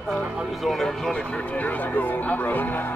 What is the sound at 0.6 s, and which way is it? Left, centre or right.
Speech, centre.